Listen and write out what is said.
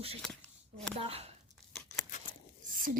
Вода.